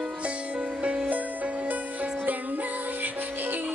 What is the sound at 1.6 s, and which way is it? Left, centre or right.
Music, right.